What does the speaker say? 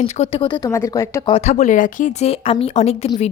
Change করতে করতে তোমাদের কয়েকটা কথা বলে রাখি যে আমি অনেকদিন।